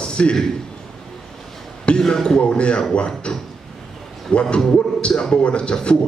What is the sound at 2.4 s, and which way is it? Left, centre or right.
A man's voice, left.